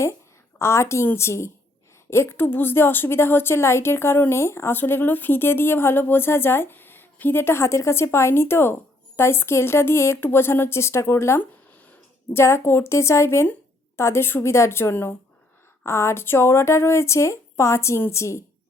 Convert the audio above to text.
8 ইঞ্চি। একটু বুঝতে অসুবিধা হচ্ছে লাইটের কারণে, আসলে এগুলো ফিতে দিয়ে ভালো বোঝা যায়, ফিতেটা হাতের কাছে পাইনি তো, তাই স্কেলটা দিয়ে একটু বোঝানোর চেষ্টা করলাম যারা করতে চাইবেন তাদের সুবিধার জন্য। আর চওড়াটা রয়েছে 5 ইঞ্চি।